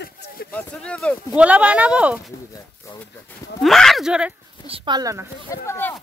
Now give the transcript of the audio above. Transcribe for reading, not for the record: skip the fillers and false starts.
গোলা বানাবো, মার জোরে। পারলা না।